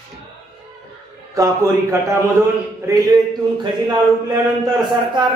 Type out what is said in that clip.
काकोरी कटामधून रेल्वेतून खजिना लुटल्यानंतर सरकार.